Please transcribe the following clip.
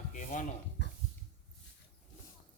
કહેવાનો.